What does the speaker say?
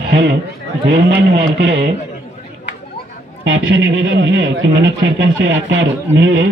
Hello गोलमान Wankhede, आपसे निवेदन है कि मनक सरपंच से आकर मिल ले।